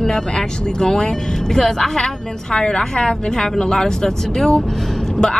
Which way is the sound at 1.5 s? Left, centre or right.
Centre.